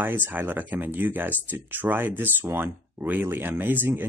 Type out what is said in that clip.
I highly recommend you guys to try this one. Really amazing.